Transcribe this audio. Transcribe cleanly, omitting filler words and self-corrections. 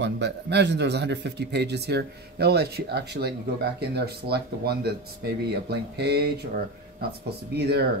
One, but imagine there's 150 pages here. It'll actually let you go back in there, select the one that's maybe a blank page or not supposed to be there, or